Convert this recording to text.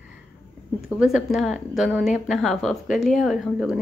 तो बस अपना दोनों ने अपना हाफ हाफ कर लिया और हम लोगों ने।